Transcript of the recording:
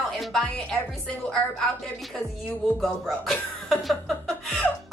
And buying every single herb out there because you will go broke.